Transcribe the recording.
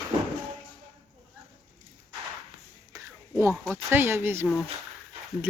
О, оце я візьму.